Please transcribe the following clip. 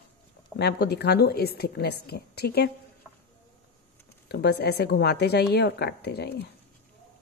मैं आपको दिखा दूं इस थिकनेस के, ठीक है। तो बस ऐसे घुमाते जाइए और काटते जाइए।